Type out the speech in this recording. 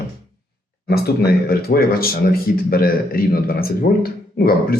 Наступний перетворювач на вхід бере рівно 12 вольт, ну там плюс.